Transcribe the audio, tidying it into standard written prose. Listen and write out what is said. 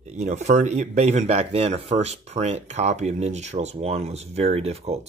You know, even back then, a first print copy of Ninja Turtles 1 was very difficult.